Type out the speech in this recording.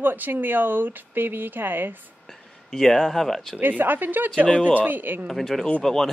Watching the old BBUKs? Yeah, I have actually. I've enjoyed all the tweeting. I've enjoyed it all but one.